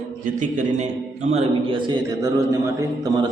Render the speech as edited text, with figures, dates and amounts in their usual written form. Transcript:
જેથી કરીને અમારા વિડીયો છે તે દરરોજને માટે તમારા.